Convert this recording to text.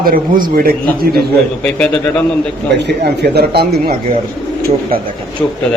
বুঝবো এটা কি জিনিস ভাই। ভাই ফেদারটা টান দেন দেখলাম। ভাই আমি ফেদার টান দিব আগে, আর চোখটা দেখা। চোখটা।